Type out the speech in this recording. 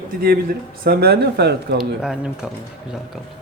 Diyebilirim. Sen beğendin mi Ferhat kabloyu? Beğendim kabloyu. Güzel kablo.